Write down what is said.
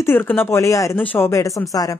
തീർക്കുന്ന പോലെയായിരുന്നു ശോഭയുടെ സംസാരം.